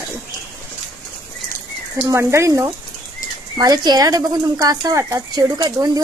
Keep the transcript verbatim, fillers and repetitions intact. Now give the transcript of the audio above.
तर मंडळींनो, माझ्या चेहऱ्याकडे बघून तुमका असं वाटत चेडू काय दोन दिवस.